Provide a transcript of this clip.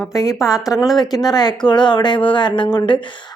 അപ്പോൾ ഈ പാത്രങ്ങൾ വെക്കുന്ന റാക്കുകൾ അവിടെ കാരണം കൊണ്ട്.